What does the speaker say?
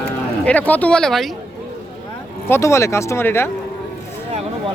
এটা কত বলে ভাই? কত বলে কাস্টমার এটা?